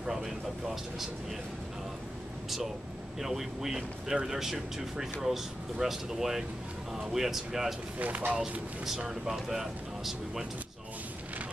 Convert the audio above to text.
Probably ended up costing us at the end. So, you know, they're shooting two free throws the rest of the way. We had some guys with four fouls. We were concerned about that, so we went to the zone.